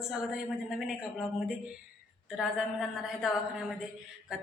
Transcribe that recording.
स्वागत आहे माझ्या नवीन एका ब्लॉगमध्ये. तर आज आम्ही जाणार आहे दवाखान्यामध्ये का.